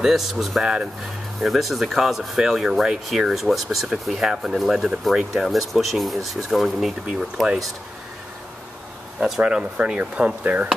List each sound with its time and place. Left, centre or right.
0.0 s speech: centre
9.4 s speech: centre